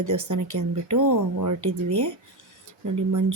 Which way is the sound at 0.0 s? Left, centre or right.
Right.